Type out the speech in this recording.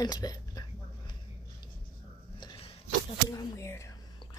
And spit. I think I'm weird.